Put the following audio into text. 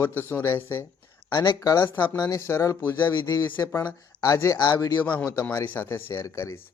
મુહૂર્ત શું રહેશે અને કળશ સ્થાપનાની સરળ પૂજા વિધિ વિશે પણ આજે આ વિડીયોમાં હું તમારી સાથે શેર કરીશ.